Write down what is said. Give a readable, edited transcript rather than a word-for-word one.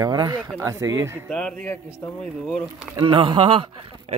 Ahora a seguir. Quitar, diga que está muy duro. No.